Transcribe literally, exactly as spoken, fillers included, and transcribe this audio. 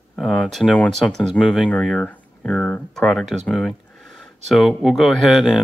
uh, to know when something's moving or your, your product is moving. So we'll go ahead and